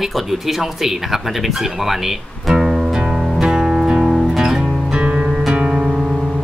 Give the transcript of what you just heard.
ที่กดอยู่ที่ช่อง 4 นะครับ มันจะเป็นเสียงประมาณนี้